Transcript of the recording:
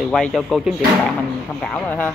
Thì quay cho cô chú anh chị các bạn mình tham khảo thôi ha.